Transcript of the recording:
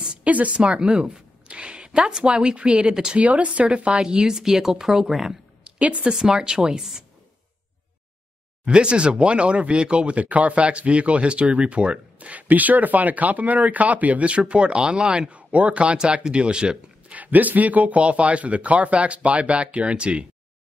Is a smart move. That's why we created the Toyota Certified Used Vehicle Program. It's the smart choice. This is a one-owner vehicle with a Carfax Vehicle History Report. Be sure to find a complimentary copy of this report online or contact the dealership. This vehicle qualifies for the Carfax Buyback Guarantee.